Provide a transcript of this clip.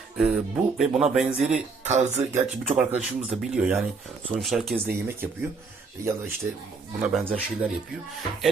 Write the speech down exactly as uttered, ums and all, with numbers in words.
E, bu ve buna benzeri tarzı gerçi birçok arkadaşımız da biliyor. Yani sonuçta herkes de yemek yapıyor ya da işte buna benzer şeyler yapıyor.